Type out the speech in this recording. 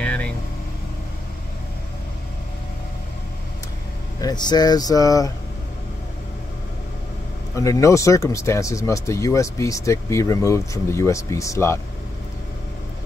Scanning. And it says, under no circumstances must the USB stick be removed from the USB slot.